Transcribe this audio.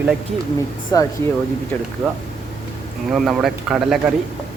ഇളക്കി മിക്സാക്കി യോജിപ്പിച്ചെടുക്കുക. നമ്മുടെ കടലക്കറി.